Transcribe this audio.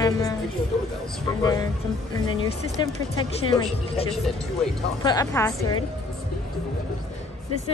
Cameras, and then your system protection, like just put a password. This